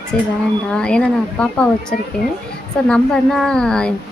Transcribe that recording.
வேண்டாம், ஏன்னா நான் பாப்பா வச்சுருக்கேன். ஸோ நம்பர்னால்.